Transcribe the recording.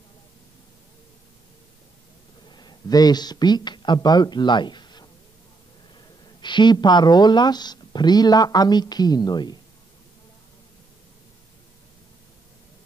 They speak about life. Ŝi parolas pri la amikinoj.